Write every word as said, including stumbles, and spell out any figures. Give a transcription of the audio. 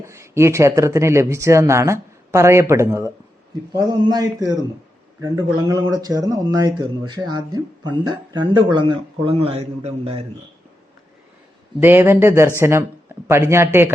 ഈ ക്ഷേത്രത്തിന് ലഭിച്ചതെന്നാണ് പറയപ്പെടുന്നത്. ഇപ്പോൾ അതൊന്നായി തീർന്നു. രണ്ട് കുളങ്ങളും കൂടെ ചേർന്ന് ഒന്നായി തീർന്നു. പക്ഷേ ആദ്യം പണ്ട് രണ്ട് കുളങ്ങൾ കുളങ്ങളായിരുന്നു ഇവിടെ ഉണ്ടായിരുന്നത്. ദേവന്റെ ദർശനം പടിഞ്ഞാട്ടേ.